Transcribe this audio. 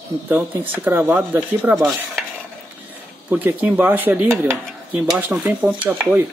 Então tem que ser cravado daqui para baixo. Porque aqui embaixo é livre, ó. Aqui embaixo não tem ponto de apoio.